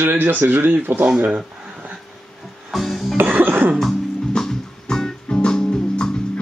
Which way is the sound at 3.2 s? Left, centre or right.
Right.